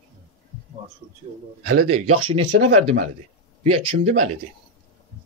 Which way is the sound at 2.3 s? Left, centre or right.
Right.